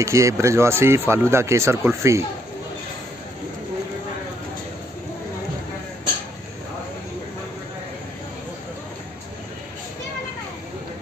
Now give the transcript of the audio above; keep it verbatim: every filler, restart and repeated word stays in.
देखिए ब्रजवासी फालूदा केसर कुल्फ़ी।